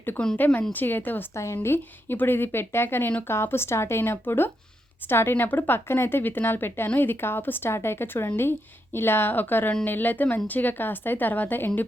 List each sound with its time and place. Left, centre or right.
0.3 s a woman's voice: left